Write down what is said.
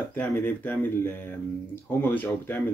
بتعمل إيه؟ بتعمل hemorrhage أو بتعمل.